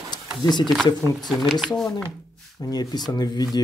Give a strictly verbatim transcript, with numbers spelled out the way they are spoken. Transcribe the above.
Здесь эти все функции нарисованы, они описаны в виде.